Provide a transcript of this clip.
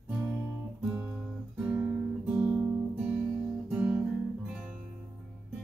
(no speech)